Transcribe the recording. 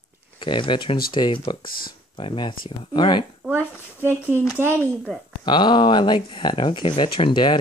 Okay, Veterans Day books by Matthew. All right. What's Veteran Daddy books? Oh, I like that. Okay, Veteran Daddy.